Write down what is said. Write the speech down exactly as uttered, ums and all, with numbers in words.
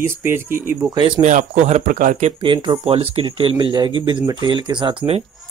बीस पेज की ई बुक है। इसमें आपको हर प्रकार के पेंट और पॉलिश की डिटेल मिल जाएगी विद मटेरियल के साथ में।